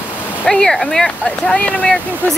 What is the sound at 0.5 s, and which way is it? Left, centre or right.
Speech, left.